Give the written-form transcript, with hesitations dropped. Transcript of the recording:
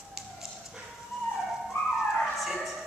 Sit.